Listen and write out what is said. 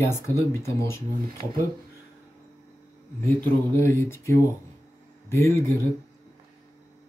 Gaz qilib bitta mashinani topib, metroda yetib kelyapti. Belgorod.